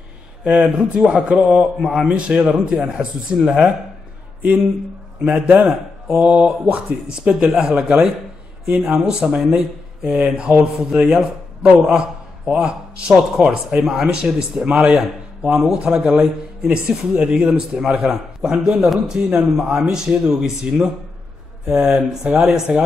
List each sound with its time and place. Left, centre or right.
0.4 s a man's voice: centre
2.0 s a man's voice: centre
5.2 s a man's voice: centre
5.7 s speech: centre
6.2 s mantra: centre
7.2 s a man's voice: centre
22.7 s mantra: centre